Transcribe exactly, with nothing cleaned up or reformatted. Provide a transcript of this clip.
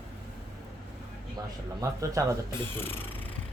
মাশাআল্লাহ, মাত্র চার হাজার টাকা ফুল।